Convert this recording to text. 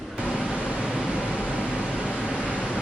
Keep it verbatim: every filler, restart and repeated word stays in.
(no speech)